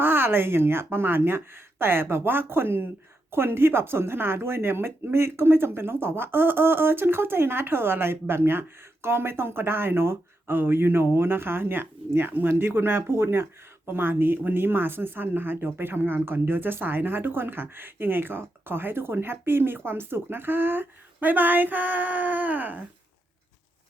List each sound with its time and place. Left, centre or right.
0.0 s speech: right